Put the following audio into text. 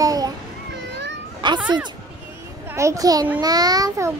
ଆସିଛୁ। ଏ ଖେନା ସବୁ।